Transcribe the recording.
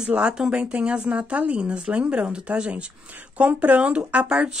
Lá também tem as natalinas, lembrando, tá, gente? Comprando a partir